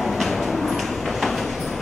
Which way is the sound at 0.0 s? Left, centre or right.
Centre.